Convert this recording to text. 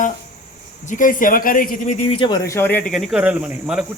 जी काही सेवा करायची ती मी देवीच्या भरोशावर या ठिकाणी करल म्हणे. मला कुठे.